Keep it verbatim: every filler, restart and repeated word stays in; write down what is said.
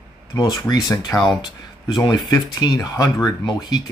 The most recent count, there's only fifteen hundred Mohican.